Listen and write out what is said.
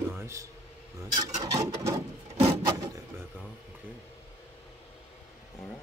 Nice, nice. Get that back off, okay. All right.